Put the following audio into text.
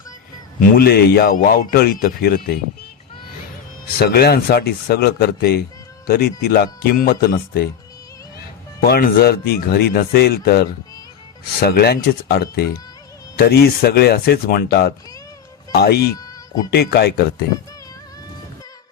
मुले या वावटळीत फिरते. सगळ्यांसाठी सगळं करते, तरी तिला किंमत नसते. पण जर ती घरी नसेल तर सगळ्यांचेच अडते. तरी सगळे असेच म्हणतात, आई कुठे काय करते.